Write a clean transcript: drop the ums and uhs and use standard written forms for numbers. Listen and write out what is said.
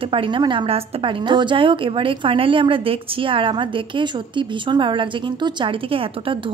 পারি না, মানে আমরা আসতে পারি না। তো যাই হোক, এবারে ফাইনালি আমরা দেখছি, আর আমার দেখে সত্যি ভীষণ ভালো লাগছে। কিন্তু চারিদিকে এতটা।